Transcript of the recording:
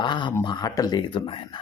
మాట లేదు నాయన.